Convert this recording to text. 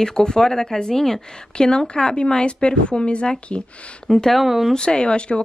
Ficou fora da casinha, porque não cabe mais perfumes aqui. Então, eu não sei, eu acho que eu vou